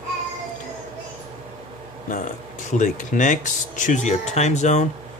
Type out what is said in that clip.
Now click next, choose your time zone.